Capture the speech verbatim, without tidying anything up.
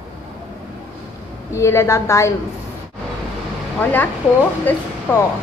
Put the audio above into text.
E ele é da Dailus. Olha a cor desse pó.